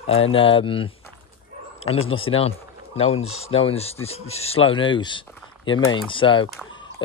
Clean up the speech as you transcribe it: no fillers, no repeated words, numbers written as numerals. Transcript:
And there's nothing on. No one's, it's slow news. You know what I mean? So.